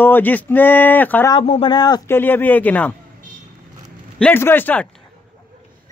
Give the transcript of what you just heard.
तो जिसने ख़राब मुंह बनाया उसके लिए भी एक इनाम। Let's go start.